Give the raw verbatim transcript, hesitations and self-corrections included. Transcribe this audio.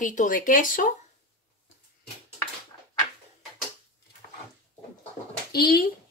Poquito de queso y